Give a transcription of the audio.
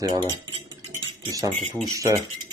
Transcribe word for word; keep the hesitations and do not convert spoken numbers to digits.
Ale gdzieś tam te tłuszcze.